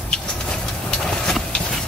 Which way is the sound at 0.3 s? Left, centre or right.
Centre.